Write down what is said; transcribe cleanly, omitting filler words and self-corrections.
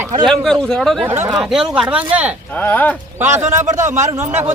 એમ કરવું છે, હેડો તે. ગાધેલું કાઢવાનું છે. હા. પાછો ના પડતો, મારું નામ ના.